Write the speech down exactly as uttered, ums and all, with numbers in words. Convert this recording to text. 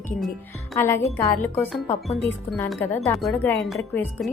ఉడికింది. అలాగే గారెల కోసం పప్పును తీసుకున్నాను కదా, దాన్ని కూడా గ్రైండర్కి వేసుకుని.